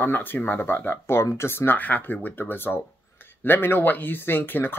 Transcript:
I'm not too mad about that, but I'm just not happy with the result. Let me know what you think in the